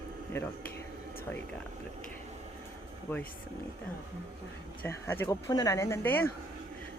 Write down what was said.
이렇게 저희가 이렇게 하고 있습니다. 자, 아직 오픈은 안 했는데요.